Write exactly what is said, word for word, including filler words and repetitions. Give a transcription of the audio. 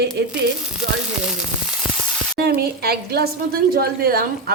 এতে জল ঢেলে দেবো। আমি এক গ্লাস মতন জল দিলাম।